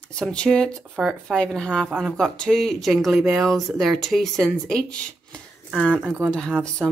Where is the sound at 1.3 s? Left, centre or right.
Centre.